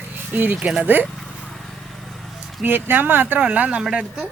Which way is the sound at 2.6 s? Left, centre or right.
Right.